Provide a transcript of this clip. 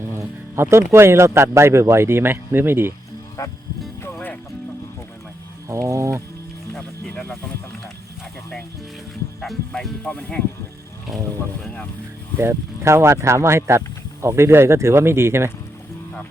เอาต้นกล้วยนี่เราตัดใบบ่อยๆดีไหมหรือไม่ดี ตัดช่วงแรกครับช่วงที่ปลูกใหม่ อ๋อ ๆถ้ามันติดแล้วเราก็ไม่ต้องตัดอาจจะแต่งตัดใบที่เพราะมันแห้งเฉย อ๋อ ๆเพื่อความสวยงาม แต่ถ้าว่าถามว่าให้ตัดออกเรื่อยๆก็ถือว่าไม่ดีใช่ไหม ครับ